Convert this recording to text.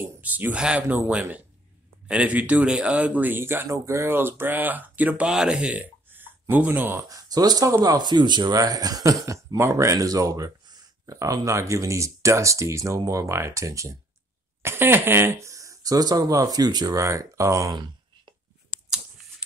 You have no women. And if you do, they ugly. You got no girls, bruh. Get up out of here. Moving on. So let's talk about Future, right? My rant is over. I'm not giving these dusties no more of my attention. So let's talk about Future, right?